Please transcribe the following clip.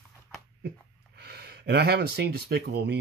And I haven't seen Despicable Me